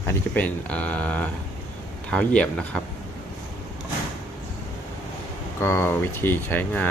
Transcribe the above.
อันนี้จะเป็น เท้าเหยียบนะครับ ก็วิธีใช้งาน